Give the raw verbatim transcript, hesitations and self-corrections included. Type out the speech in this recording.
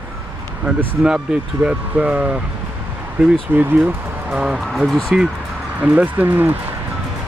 And this is an update to that uh, previous video. Uh, as you see, in less than